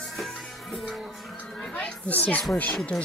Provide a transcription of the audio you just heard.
This is where she does.